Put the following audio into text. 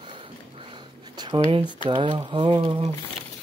Victorian style home.